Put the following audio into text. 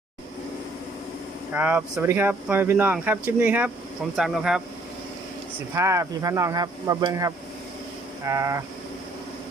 ครับ สวัสดีครับพ่อแม่พี่น้องครับคลิปนี้ครับ ผมจังนครับ สิพาพี่พน้องครับ มาเบิ่งครับ